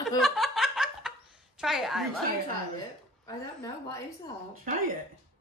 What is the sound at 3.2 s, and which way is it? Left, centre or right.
Speech, centre.